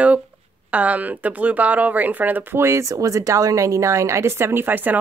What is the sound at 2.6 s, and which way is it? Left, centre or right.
A woman's voice, right.